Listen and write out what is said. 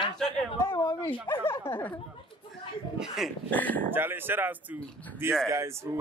Hey, mommy. Charlie, shout out to these guys who